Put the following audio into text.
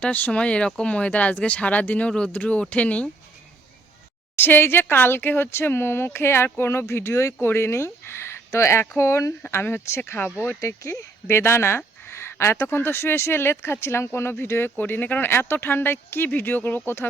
সময় এরকম ওয়েদার, আজকে সারাদিনও রোদ্রু ওঠেনি। সেই যে কালকে হচ্ছে মোমো খেয়ে আর কোনো ভিডিওই করিনি। তো এখন আমি হচ্ছে খাবো, এটা কি বেদানা। আর এতক্ষণ তো শুয়ে শুয়ে লেত খাচ্ছিলাম, কোনো ভিডিও করিনি, কারণ এত ঠান্ডায় কি ভিডিও করবো, কোথাও।